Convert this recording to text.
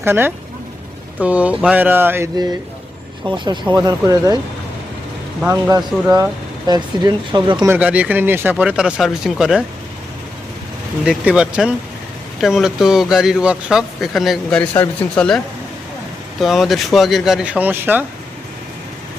এখানে তো ভাইয়েরা এই যে সমস্যার সমাধান করে দেয়। ভাঙ্গা চূড়া, অ্যাক্সিডেন্ট সব রকমের গাড়ি এখানে নিয়ে আসার পরে তারা সার্ভিসিং করে। দেখতে পাচ্ছেন এটা মূলত গাড়ির ওয়ার্কশপ, এখানে গাড়ি সার্ভিসিং চলে। তো আমাদের সোহাগের গাড়ির সমস্যা।